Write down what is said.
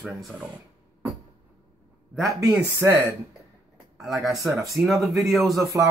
Experience at all. That being said, like I said, I've seen other videos of